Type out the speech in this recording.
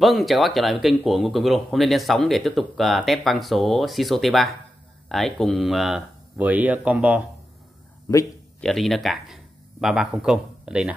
Vâng, chào các bác trở lại với kênh của Ngô Cường Video. Hôm nay lên sóng để tiếp tục test vang số Siso T3. Đấy, cùng với combo mic Rinacard 3300. Đây là.